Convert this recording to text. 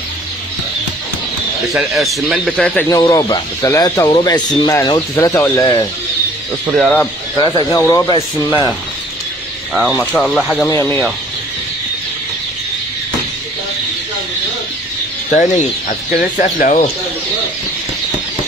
السمان ب 3 جنيه وربع، ب 3 وربع السمان. أنا قلت 3 ولا إيه؟ استر يا رب. 3 جنيه وربع السمان. اهو ما شاء الله حاجة 100 100. تاني عشان كده لسه قافله اهو.